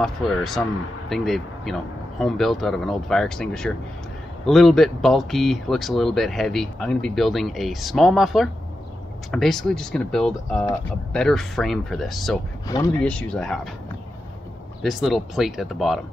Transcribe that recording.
Muffler or something they've, home built out of an old fire extinguisher. A little bit bulky, looks a little bit heavy. I'm going to be building a small muffler. I'm basically just going to build a better frame for this. So one of the issues I have, this little plate at the bottom.